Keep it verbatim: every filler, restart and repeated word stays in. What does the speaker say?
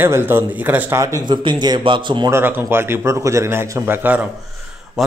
వెళ్తుంది. ఇక్కడ starting fifteen కే box మూడో రకం క్వాలిటీ ఇప్పటివరకు జరిగిన యాక్షన్ ప్రకారం.